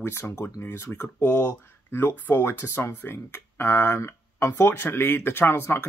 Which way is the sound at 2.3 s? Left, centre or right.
Left.